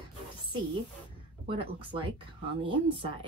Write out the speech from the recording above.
To see what it looks like on the inside.